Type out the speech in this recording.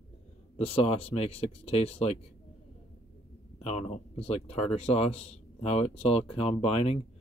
The sauce makes it taste like, I don't know, it's like tartar sauce, how it's all combining.